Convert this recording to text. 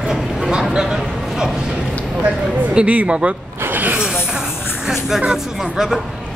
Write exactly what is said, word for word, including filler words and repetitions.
My brother. Indeed, my brother. That go to my brother.